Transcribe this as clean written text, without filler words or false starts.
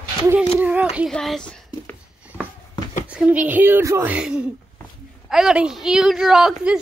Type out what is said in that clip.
I'm getting a rock, you guys. It's gonna be a huge one. I got a huge rock this